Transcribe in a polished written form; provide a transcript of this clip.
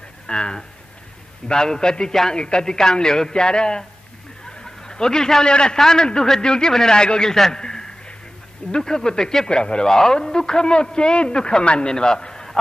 बाबु कति कामले हो क्यार? वकिल साहबले एउटा सानो दुःख दिउँ कि भनेर आएको वकिल साहब। दुःखको त के कुरा भयो बाबु, दुःख म केही दुःख मान्दैन बाबु।